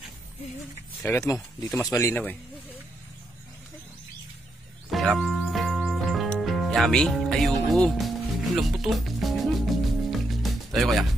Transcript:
Kagat mo, dito mas malinaw eh. Sarap. Yummy. Ay, oo. Ang lambot oh. Tayo kaya.